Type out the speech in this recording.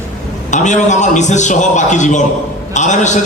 আমি এবং আমার মিসেস সহ বাকি জীবন আরামের সাথে।